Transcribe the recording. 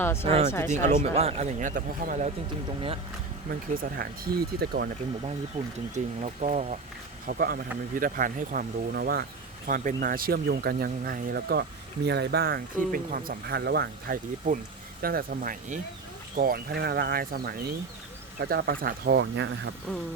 ใช่ใช่ จริงๆอารมณ์แบบว่าอะไรเงี้ยแต่พอเข้ามาแล้วจริง ๆ ตรงเนี้ยมันคือสถานที่ที่แต่ก่อนเนี่ยเป็นหมู่บ้านญี่ปุ่นจริง ๆ แล้วก็เขาก็เอามาทำเป็นพิพิธภัณฑ์ให้ความรู้นะว่า ความเป็นมาเชื่อมโยงกันยังไง แล้วก็มีอะไรบ้างที่เป็นความสัมพันธ์ระหว่างไทยกับญี่ปุ่น ตั้งแต่สมัยก่อนพระนารายณ์สมัยพระเจ้าปราสาททองเนี้ยนะครับ อืม